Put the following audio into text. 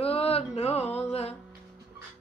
Good knows.